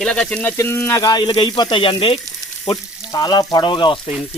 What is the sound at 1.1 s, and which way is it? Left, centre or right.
Speech, left.